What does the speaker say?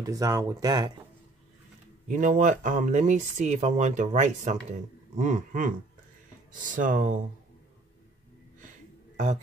Design with that. You know what? Let me see if I wanted to write something. So,